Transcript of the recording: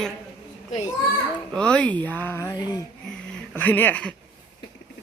เฮ้ย เฮ้ยยายอะไรเนี่ย